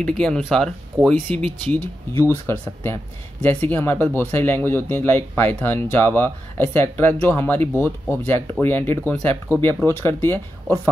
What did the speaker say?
के अनुसार कोई सी भी चीज़ यूज़ कर सकते हैं। जैसे कि हमारे पास बहुत सारी लैंग्वेज होती हैं लाइक पाइथन, जावा एसेट्रा, जो हमारी बहुत object oriented concept को भी अप्रोच करती है और।